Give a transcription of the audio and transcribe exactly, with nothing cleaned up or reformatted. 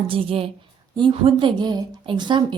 ಅರ್ಜಿಗೆ ಈ ಹುದ್ದೆಗೆ ಎಕ್ಸಾಮ್.